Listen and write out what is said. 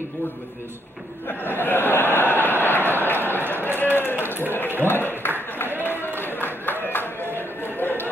Bored with this. What?